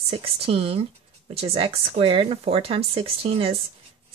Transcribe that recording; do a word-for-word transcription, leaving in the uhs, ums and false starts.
sixteen, which is x squared, and four times sixteen is